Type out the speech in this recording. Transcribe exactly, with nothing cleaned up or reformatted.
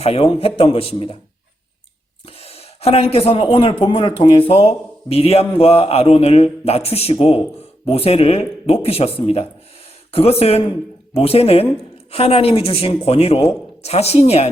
사용했던 것입니다. 하나님께서는 오늘 본문을 통해서 미리암과 아론을 낮추시고 모세를 높이셨습니다. 그것은 모세는 하나님이 주신 권위로 자신이